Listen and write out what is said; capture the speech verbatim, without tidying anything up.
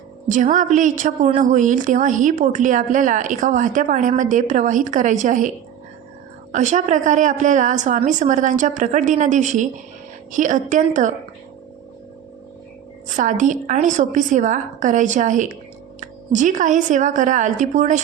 जेव्हा आपली इच्छा पूर्ण होईल तेव्हा ही पोटली आपल्याला एका वाहत्या पाण्यामध्ये प्रवाहित करायची आहे. अशा प्रकारे आपल्याला स्वामी समर्थांच्या प्रकट दिनादिवशी ही अत्यंत साधी आणि सोपी सेवा करायची आहे. जी काही सेवा कराल ती पूर्ण.